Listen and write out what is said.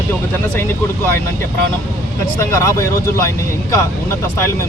ఒక జన సైనికుడికి ఆయన అంటే ప్రాణం. ఖచ్చితంగా రాబోయే రోజుల్లో ఆయన్ని ఇంకా ఉన్నత స్థాయిలో మేము.